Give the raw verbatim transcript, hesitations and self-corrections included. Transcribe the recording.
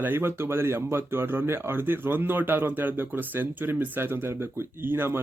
ಐವತ್ತು ಬಾಲಲ್ಲಿ ಎಂಬತ್ತೇಳು ರನ್ ಹೊಡೆದು ರನ್ ಔಟ್ ಆದ್ರು ಅಂತ ಹೇಳ್ಬೇಕು. ಸೆಂಚುರಿ ಮಿಸ್ ಆಯ್ತು ಅಂತ ಹೇಳ್ಬೇಕು. ಈ ನಮ್ಮ.